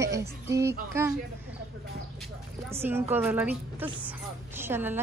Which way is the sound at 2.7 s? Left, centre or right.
Centre.